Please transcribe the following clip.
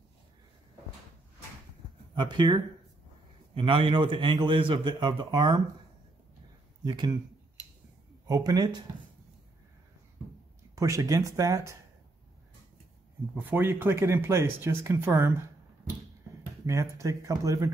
Up here, and now you know what the angle is of the arm. You can open it, push against that, and before you click it in place, just confirm. You may have to take a couple of different